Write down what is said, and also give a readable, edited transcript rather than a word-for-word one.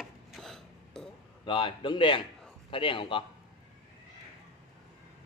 Rồi, đứng đèn, thấy đèn không con?